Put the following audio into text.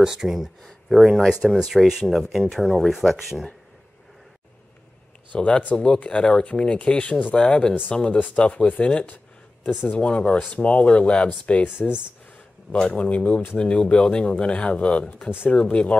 Stream. Very nice demonstration of internal reflection. So that's a look at our communications lab and some of the stuff within it. This is one of our smaller lab spaces, but when we move to the new building, we're going to have a considerably larger.